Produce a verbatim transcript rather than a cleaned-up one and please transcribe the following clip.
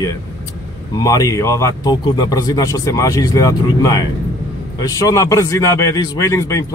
Мари, ова толку на брзина што се мажи, изгледа трудна е. Шо на брзина бе, this wedding's been.